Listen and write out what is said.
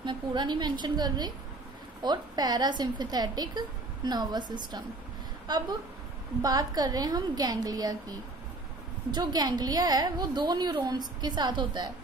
मैं पूरा नहीं मेंशन कर रही, और parasympathetic nervous system. अब बात कर रहे हैं हम गैंग्लिया की। जो गैंग्लिया है वो दो न्यूरॉन्स के साथ होता है।